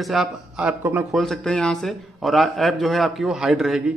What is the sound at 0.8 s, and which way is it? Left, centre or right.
Speech, right.